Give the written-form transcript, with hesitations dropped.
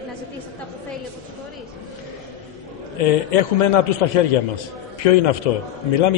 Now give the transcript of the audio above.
Να ζητήσει αυτά που θέλει από τους φορείς. Έχουμε ένα ατού στα χέρια μας. Ποιο είναι αυτό; Μιλάμε.